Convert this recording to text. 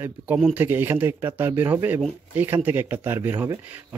Common থেকে এইখান থেকে একটা তার বের হবে এবং এইখান থেকে একটা তার বের হবে।